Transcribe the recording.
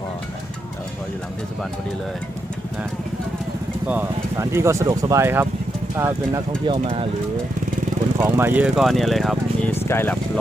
ก็นะแล้วก็อยู่หลังเทศบาลพอดีเลย นะ ก็สถานที่ก็สะดวกสบายครับ ถ้าเป็นนักท่องเที่ยวมาหรือขนของมาเยอะก็เนี่ยเลยครับ มี Skylab.